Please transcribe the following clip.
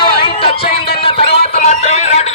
Line touch అయిందన్న తర్వాత మాత్రమే రాడ్.